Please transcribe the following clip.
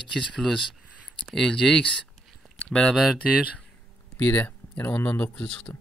8 plus LGX bərabərdir 1-ə. Yəni 10-dan 9-u çıxdım.